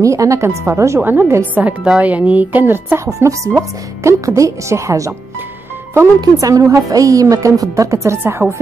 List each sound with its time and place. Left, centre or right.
0.0 s speech: right
1.0 s speech: right
3.2 s speech: right
6.4 s a woman's voice: right